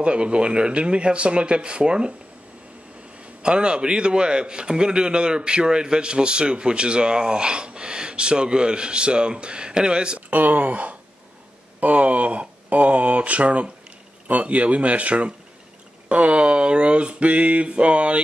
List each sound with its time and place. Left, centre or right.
0.0 s a man's voice: right
3.4 s a man's voice: right
10.3 s a man's voice: right